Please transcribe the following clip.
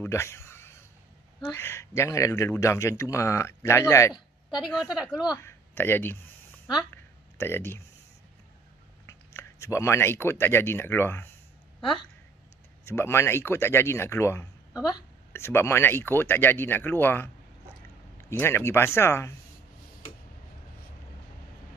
Ludah. Ha? Janganlah ludah-ludah macam tu, Mak. Lalat. Tadi kau kata nak keluar. Tak jadi. Ha? Tak jadi. Sebab mak nak ikut, tak jadi nak keluar. Ha? Sebab mak nak ikut, tak jadi nak keluar. Apa? Sebab mak nak ikut, tak jadi nak keluar. Ingat nak pergi pasar.